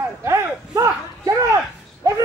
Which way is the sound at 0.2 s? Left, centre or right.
Right.